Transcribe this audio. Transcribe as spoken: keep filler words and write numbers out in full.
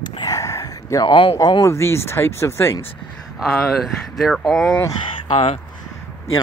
You know, all, all of these types of things. Uh, they're all, uh, you know,